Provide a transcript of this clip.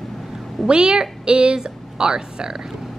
Where is Arthur?